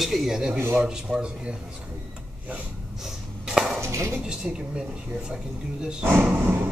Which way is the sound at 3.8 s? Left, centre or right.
Right.